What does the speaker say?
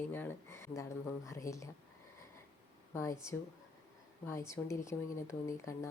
ആണ്, എന്താണെന്നൊന്നും അറിയില്ല. വായിച്ചുകൊണ്ടിരിക്കുമ്പോൾ ഇങ്ങനെ തോന്നി. കണ്ണ്.